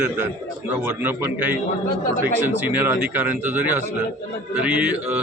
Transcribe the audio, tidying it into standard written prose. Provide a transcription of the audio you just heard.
देतात. समजा वरनं पण काही प्रोटेक्शन सिनियर अधिकाऱ्यांचं जरी असलं तरी.